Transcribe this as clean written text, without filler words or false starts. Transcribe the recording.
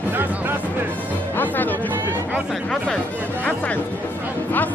Outside of this place. Outside, outside, outside. Outside.